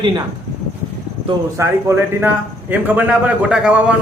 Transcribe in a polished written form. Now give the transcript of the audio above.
તો સારી ક્વોલિટીના, એમ ખબર ના પડે ગોટા ખાવાનું.